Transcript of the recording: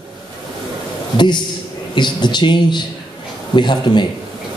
This is the change we have to make.